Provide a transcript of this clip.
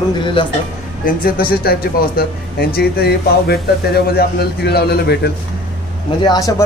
दिलेले असतात. त्यांचे तसेच टाईपचे पाव असतात. यांचे इथे हे पाव भेटतात, त्याच्यामध्ये आपल्याला तीळ लावलेलं भेटेल. म्हणजे अशा.